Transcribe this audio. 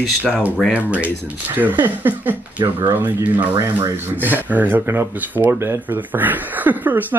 Style ram raisins too. Yo, girl, let me give you my ram raisins. We're hooking up this floor bed for the first